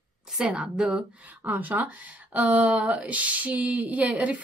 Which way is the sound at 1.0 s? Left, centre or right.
Right.